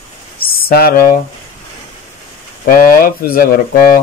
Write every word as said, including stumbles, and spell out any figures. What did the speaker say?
সার, কফ জবর ক।